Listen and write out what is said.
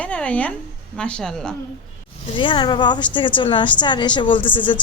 তাই না রায়ান? মাশাআল্লাহ। রিহানার বাবা অফিস থেকে চলে আসছে আর এসে বলতেছে যে।